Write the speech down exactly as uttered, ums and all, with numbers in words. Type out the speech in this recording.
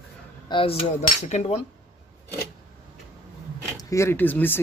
As uh, the second one. Here it is missing.